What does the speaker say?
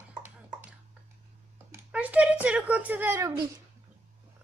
A tak. A 40 dokonce, to je dobrý.